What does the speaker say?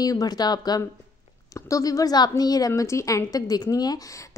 बढ़ता आपका। तो व्यूअर्स, आपने ये रेमेडी एंड तक देखनी है।